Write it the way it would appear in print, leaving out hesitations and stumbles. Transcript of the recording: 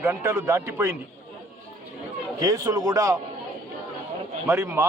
గంటలు దాటిపోయింది. కేసులు కూడా మరి.